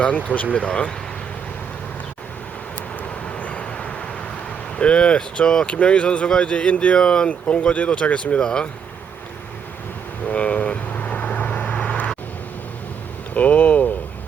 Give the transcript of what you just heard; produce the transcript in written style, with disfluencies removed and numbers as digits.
한 도시입니다. 예, 저 김명희 선수가 이제 인디언 본거지에 도착했습니다. 오.